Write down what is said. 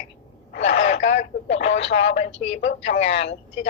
แล้วก็คือจบปวชบัญชีปุ๊บทำงานที่